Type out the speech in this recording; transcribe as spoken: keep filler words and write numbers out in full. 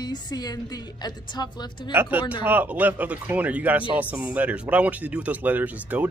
C N D at the top left of your corner. At the top left of the corner, you guys yes. saw some letters. What I want you to do with those letters is go